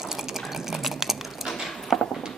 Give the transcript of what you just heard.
(no speech)